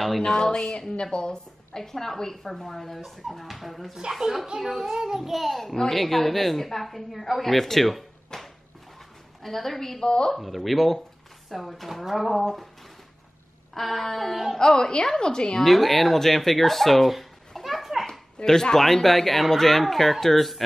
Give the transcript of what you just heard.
Nolly Nibbles. I cannot wait for more of those to come out though. Those are so cute. Again. We can't get it in. Get back in here. Oh, we got two. We have two. Another Weeble. Another Weeble. So adorable. Oh, Animal Jam. New Animal Jam figures. So there's blind bag Animal Jam characters.